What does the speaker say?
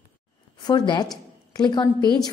For that, click on Page